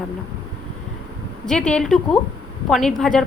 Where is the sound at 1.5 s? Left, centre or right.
Centre.